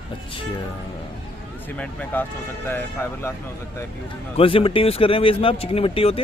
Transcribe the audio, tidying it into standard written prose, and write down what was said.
अच्छा, सीमेंट में कास्ट हो सकता है, फाइबर ग्लास में हो सकता है, पीओपी में। कौन सी मिट्टी यूज़ कर रहे हैं भैया इसमें आप? चिकनी मिट्टी होती है?